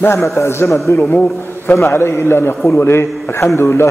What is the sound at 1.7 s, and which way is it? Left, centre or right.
A man's voice, left.